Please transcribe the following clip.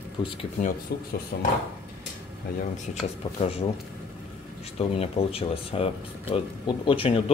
Пусть кипнет с уксусом. А я вам сейчас покажу, что у меня получилось. Очень удобно.